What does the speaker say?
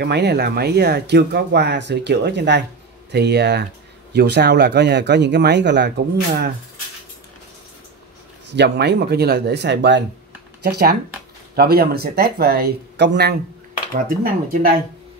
Cái máy này là máy chưa có qua sửa chữa trên đây. Thì dù sao là có những cái máy gọi là cũng dòng máy mà coi như là để xài bền chắc chắn. Rồi bây giờ mình sẽ test về công năng và tính năng ở trên đây.